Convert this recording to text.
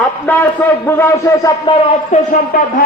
আপনার চোখ বোঝাও শেষ, আপনার অর্থ সম্পদ।